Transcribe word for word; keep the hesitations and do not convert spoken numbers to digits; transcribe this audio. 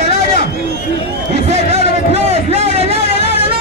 Louder. He said round of applause. Louder, louder, louder.